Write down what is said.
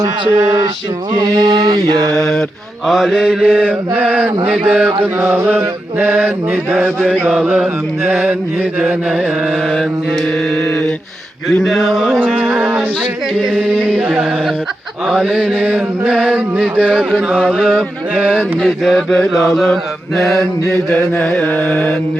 Çeşit giyer. Aleylim nenni de kınalım, nenni de belalım, nenni de nenni. Günde çeşit giyer. Aleylim nenni de kınalım, nenni de belalım, nenni de nenni.